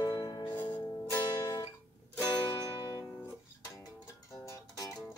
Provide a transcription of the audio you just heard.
(no speech)